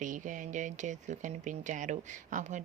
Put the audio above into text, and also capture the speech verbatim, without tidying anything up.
ఫ్రీగా ఎంజాయ్ చేస్తూ కనిపించారు. ఆ.